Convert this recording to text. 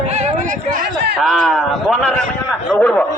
పోన్నారు నువ్వు కూడా పో.